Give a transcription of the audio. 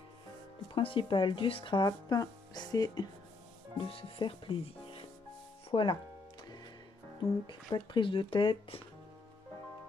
Le principal du scrap, c'est de se faire plaisir. Voilà. Donc, pas de prise de tête.